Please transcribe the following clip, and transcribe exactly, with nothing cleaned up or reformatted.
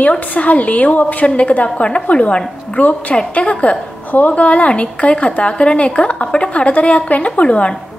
Mute සහ leave option දෙක දක්වන්න පුළුවන්. ගෲප් චැට් එකක හොගාලා අනික් අය කතා කරන එක අපට කරදරයක් වෙන්න පුළුවන්.